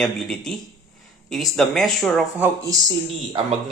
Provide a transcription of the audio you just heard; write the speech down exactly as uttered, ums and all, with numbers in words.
It is the measure of how easily a magnetic